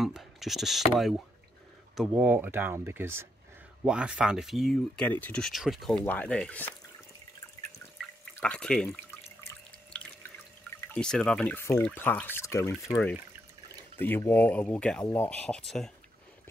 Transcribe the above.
Just to slow the water down, because what I found, if you get it to just trickle like this back in, instead of having it full blast going through, that your water will get a lot hotter.